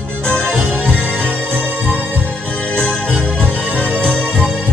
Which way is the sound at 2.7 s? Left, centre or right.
Centre.